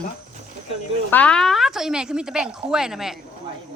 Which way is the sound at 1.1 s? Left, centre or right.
Centre.